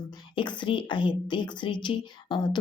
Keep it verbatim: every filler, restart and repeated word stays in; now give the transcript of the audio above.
एक स्त्री आहे, एक स्त्रीची.